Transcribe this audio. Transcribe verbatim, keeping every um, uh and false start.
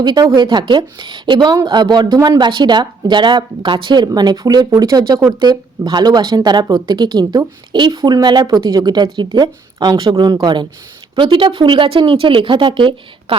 প্রতিযোগিতাও হয়ে থাকে এবং বর্ধমানবাসীরা যারা গাছের মানে ফুলের পরিচর্যা করতে ভালোবাসেন, তারা প্রত্যেকে কিন্তু এই ফুল মেলার প্রতিযোগিতাটিতে অংশগ্রহণ করেন। প্রতিটা ফুল গাছের নিচে লেখা থাকে।